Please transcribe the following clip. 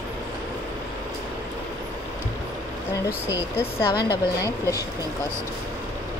ரெண்டும் சேர்த்து 799 plus shipping cost.